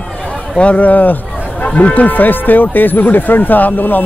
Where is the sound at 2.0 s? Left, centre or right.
Left.